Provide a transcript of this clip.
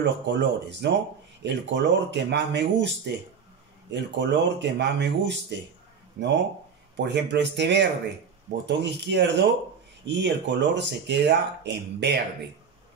Los colores, ¿no? El color que más me guste, el color que más me guste, ¿no? Por ejemplo, este verde, botón izquierdo y el color se queda en verde.